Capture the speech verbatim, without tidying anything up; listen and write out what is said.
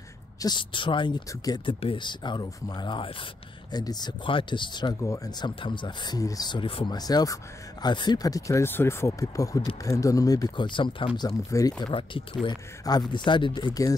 Just trying to get the best out of my life, and it's a quite a struggle, and sometimes I feel sorry for myself. I feel particularly sorry for people who depend on me, because sometimes I'm very erratic, where I've decided against.